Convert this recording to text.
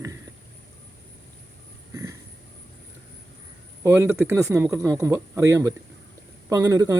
ഓയിലിന്റെ thickness നമുക്ക് നോക്കുമ്പോൾ അറിയാൻ പറ്റും. അപ്പോൾ അങ്ങനെ ഒരു